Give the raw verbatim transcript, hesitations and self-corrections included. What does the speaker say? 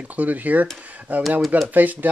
Included here. Uh, now we've got it facing down.